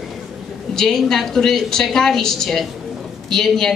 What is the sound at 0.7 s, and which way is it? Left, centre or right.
Speech, centre.